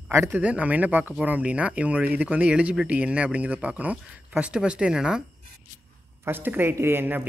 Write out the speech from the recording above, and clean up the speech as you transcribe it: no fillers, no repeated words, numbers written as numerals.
அடுத்தது நம்ம என்ன பார்க்க போகிறோம் அப்படின்னா, இவங்களோட இதுக்கு வந்து எலிஜிபிலிட்டி என்ன அப்படிங்கிறத பார்க்கணும். ஃபஸ்ட்டு என்னென்னா, ஃபஸ்ட்டு க்ரைட்டீரியா என்ன.